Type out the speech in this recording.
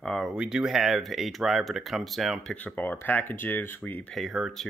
We do have a driver that comes down, picks up all our packages. We pay her to